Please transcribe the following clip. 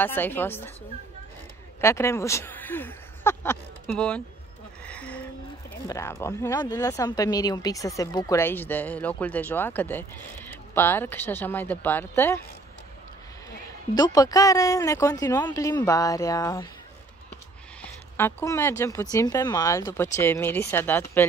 Asta ai fost. Ca cremvuș. Bun. Bravo. Nu, lăsăm pe Miri un pic să se bucure aici de locul de joacă, de parc și așa mai departe. După care ne continuăm plimbarea. Acum mergem puțin pe mal, după ce Miri s-a dat pe